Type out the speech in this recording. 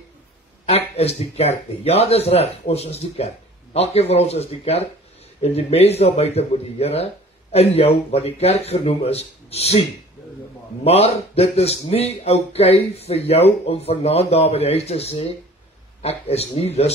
ek is die kerk nie. Ja, dis reg, ons is die kerk. Elkeen van ons is die kerk en die mens daar buite moet die Here in jou, wat die kerk genoem is, sien. Maar dit is nie oukei vir jou om vanaand daar by die huis te sê, ek is nie lus.